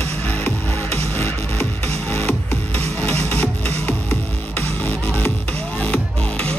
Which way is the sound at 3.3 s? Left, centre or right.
Left.